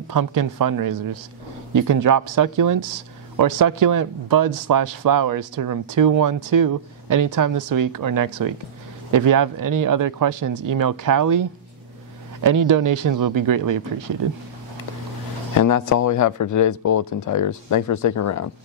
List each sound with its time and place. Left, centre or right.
0.1 s speech: right
12.4 s speech: right
15.5 s speech: left